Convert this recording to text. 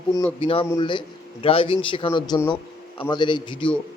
সম্পূর্ণ বিনামূল্যে ড্রাইভিং শেখানোর জন্য আমাদের এই ভিডিও।